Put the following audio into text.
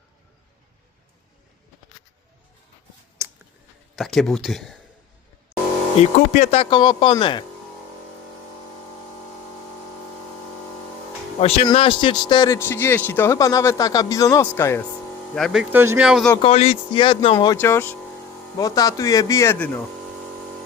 Takie buty. I kupię taką oponę. 18 4 30 to chyba nawet taka bizonowska jest. Jakby ktoś miał z okolic jedną chociaż, bo ta tu je biedno.